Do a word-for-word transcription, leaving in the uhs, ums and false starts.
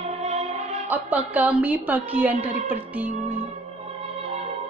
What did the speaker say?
Apa kami bagian dari pertiwi?